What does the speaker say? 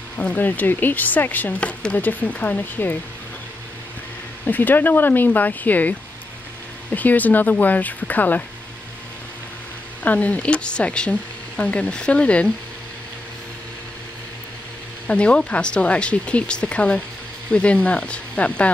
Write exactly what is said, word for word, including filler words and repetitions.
And I'm going to do each section with a different kind of hue. If you don't know what I mean by hue, a hue is another word for colour. And in each section I'm going to fill it in, and the oil pastel actually keeps the colour within that, that bound.